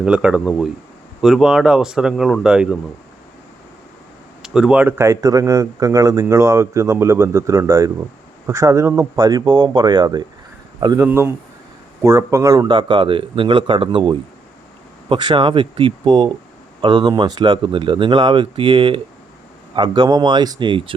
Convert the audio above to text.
നിങ്ങൾ കടന്നുപോയി. ഒരുപാട് അവസരങ്ങളുണ്ടായിരുന്നു, ഒരുപാട് കയറ്റിറക്കങ്ങൾ നിങ്ങളും ആ വ്യക്തിയും തമ്മിലുള്ള ബന്ധത്തിലുണ്ടായിരുന്നു. പക്ഷെ അതിനൊന്നും പരിഭവം പറയാതെ, അതിനൊന്നും കുഴപ്പങ്ങൾ ഉണ്ടാക്കാതെ നിങ്ങൾ കടന്നുപോയി. പക്ഷെ ആ വ്യക്തി ഇപ്പോൾ അതൊന്നും മനസ്സിലാക്കുന്നില്ല. നിങ്ങൾ ആ വ്യക്തിയെ അഗമമായി സ്നേഹിച്ചു.